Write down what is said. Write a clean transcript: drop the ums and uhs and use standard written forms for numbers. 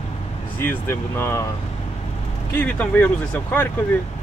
З'їздив на Києві, там вигрузився, в Харкові.